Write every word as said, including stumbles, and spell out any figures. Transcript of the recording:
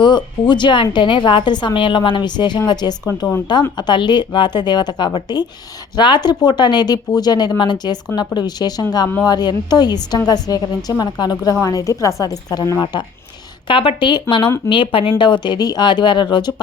పూజ అంటేనే రాత్రి సమయంలో మనం విశేషంగా చేసుకుంటూ ఉంటాం. ఆ తల్లి రాత్రి దేవత కాబట్టి రాత్రిపూట అనేది పూజ అనేది మనం చేసుకున్నప్పుడు విశేషంగా అమ్మవారు ఎంతో ఇష్టంగా స్వీకరించి మనకు అనుగ్రహం అనేది ప్రసాదిస్తారన్నమాట. కాబట్టి మనం మే పన్నెండవ తేదీ ఆదివారం రోజు.